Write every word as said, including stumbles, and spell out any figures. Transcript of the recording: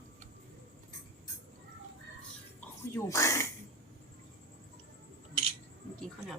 โอ้ยุง กินข้าวเหนียว